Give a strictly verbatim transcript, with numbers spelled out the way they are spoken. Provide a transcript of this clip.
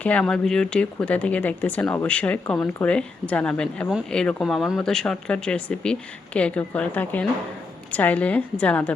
আমার ভিডিওটি কোথা থেকে দেখতেছেন অবশ্যই কমেন্ট করে জানাবেন এবং এরকম আমার মতো শর্টকাট রেসিপি কে কে করে থাকেন চাইলে জানাতে।